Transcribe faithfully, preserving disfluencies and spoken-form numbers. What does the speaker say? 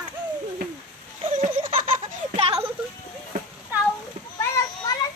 Kau, kau, balas, balas.